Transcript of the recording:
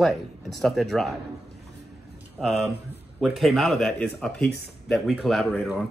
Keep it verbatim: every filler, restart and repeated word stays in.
Clay and stuff that dried. Um, what came out of that is a piece that we collaborated on.